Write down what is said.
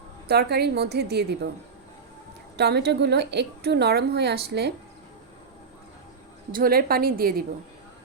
তরকারির মধ্যে দিয়ে দিব। টমেটোগুলো একটু নরম হয়ে আসলে ঝোলের পানি দিয়ে দিব।